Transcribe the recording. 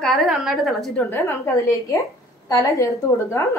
കറി നന്നായിട്ട് തിളച്ചിട്ടുണ്ട്. നമുക്കതിലേക്ക് തല ചേർത്ത് കൊടുക്കാം.